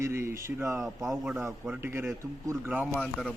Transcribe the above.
ಶಿರಾ, ಪಾವಗಡ, ಕೊರಟಗೆರೆ, ತುಮಕೂರು ಗ್ರಾಮಾಂತರ.